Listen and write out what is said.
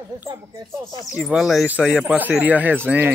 Que vale é isso aí, a parceria resenha.